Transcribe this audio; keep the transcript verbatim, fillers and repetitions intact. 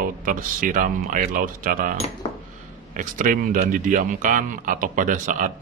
Tersiram air laut secara ekstrim dan didiamkan, atau pada saat.